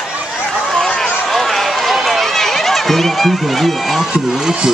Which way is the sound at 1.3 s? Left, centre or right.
Centre.